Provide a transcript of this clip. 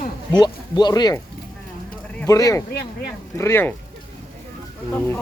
Buak riang. Briang. Riang, riang. Riang.